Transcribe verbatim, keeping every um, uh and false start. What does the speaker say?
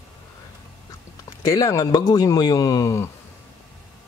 Kailangan baguhin mo yung